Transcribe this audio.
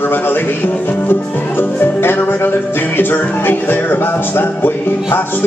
And a lady, and a right a left, do you turn me thereabouts that way, past the